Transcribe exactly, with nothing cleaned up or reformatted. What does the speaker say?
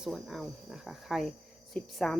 ส่วนเอานะคะ ไข่ สิบสาม